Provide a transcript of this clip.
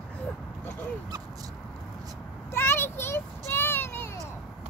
Daddy, keep spinning.